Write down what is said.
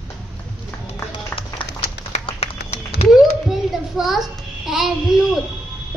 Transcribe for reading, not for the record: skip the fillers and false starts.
Who built the first air balloon?